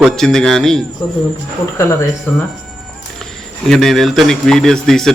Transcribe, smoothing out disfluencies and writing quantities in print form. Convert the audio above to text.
వచ్చింది కానీ కొద్దిగా ఫుడ్ కలర్ వేస్తున్నా. ఇక నేను వెళ్తే నీకు వీడియోస్ తీసే.